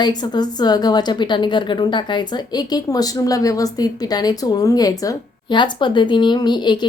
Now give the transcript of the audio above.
एक सतत गव्हाच्या पिठाने गरगटून टाकायचं. एक एक मशरूमला व्यवस्थित पिठाने चोळून घ्यायचं. ह्याच पद्धतीने मी एक एक.